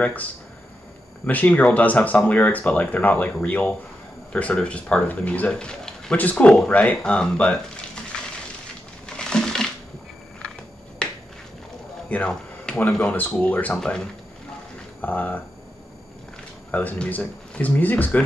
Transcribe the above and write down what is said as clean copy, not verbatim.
Lyrics. Machine Girl does have some lyrics, but like they're not like real. They're sort of just part of the music, which is cool, right? But you know, when I'm going to school or something, I listen to music. Because music's good.